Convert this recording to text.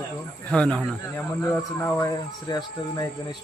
हो ना, हो ना. आणि या मंडळाचं नाव आहे श्री अष्टविनायक गणेश.